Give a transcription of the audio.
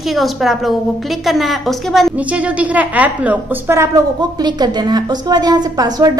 उस पर आप लोगों को क्लिक करना है। उसके बाद नीचे जो दिख रहा है ऐप लॉक, उस पर आप लोगों को क्लिक कर देना है। उसके बाद यहाँ से पासवर्ड।